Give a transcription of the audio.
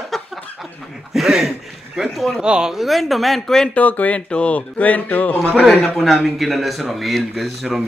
Pre, kwento ko na. Oh, kwento man, kwento, kwento, kwento. Matagal na po namin kilala si Romil kasi si Romil.